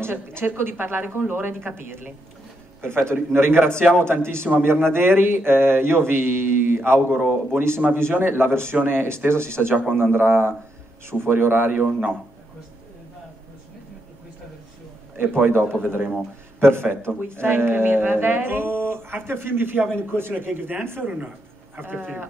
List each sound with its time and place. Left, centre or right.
0.0 s a woman's voice: right
2.8 s speech: right
15.1 s speech: right
21.0 s speech: right